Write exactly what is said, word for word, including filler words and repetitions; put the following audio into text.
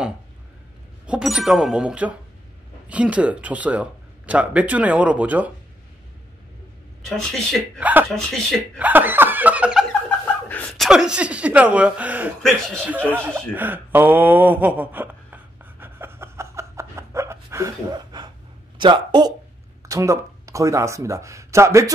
호프집 가면 뭐 먹죠? 힌트 줬어요. 자, 맥주는 영어로 뭐죠? 천 씨씨, 천 씨씨. 천 씨씨라고요? 오백 씨씨, 천 씨씨. 어. 호프. 자, 오! 정답 거의 다 나왔습니다. 자, 맥주.